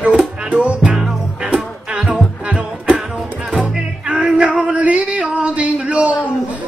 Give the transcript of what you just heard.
I know, I know, I know, I know, I know, I know, I know, I'm gonna leave you all thing alone.